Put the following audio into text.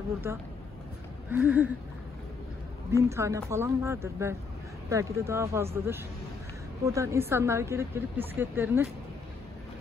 Burada 1000 tane falan vardır. Belki de daha fazladır. Buradan insanlar gelip gelip bisikletlerini.